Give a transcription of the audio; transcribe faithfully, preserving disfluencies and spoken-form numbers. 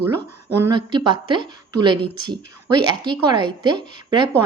অন্য একটি পাত্রে তুলে নিচ্ছি। ওই একই কড়াইতে প্রায়।